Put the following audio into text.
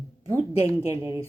Bu dengeleri.